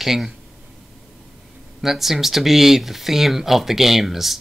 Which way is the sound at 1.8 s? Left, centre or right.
Centre.